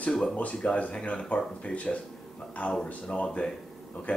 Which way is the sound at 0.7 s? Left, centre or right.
Left.